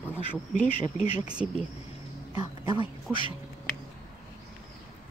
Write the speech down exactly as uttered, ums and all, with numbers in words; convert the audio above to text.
Положу ближе, ближе к себе. Так, давай, кушай.